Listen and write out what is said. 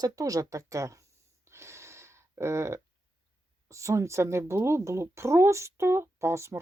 Це теж таке. Сонця не було, було просто пасмурно.